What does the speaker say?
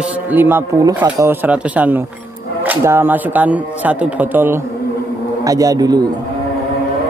50 atau 100 anu. Kita masukkan satu botol aja dulu.